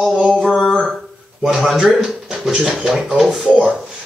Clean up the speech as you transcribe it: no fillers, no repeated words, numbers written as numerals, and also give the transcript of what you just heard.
All over 100, which is 0.04.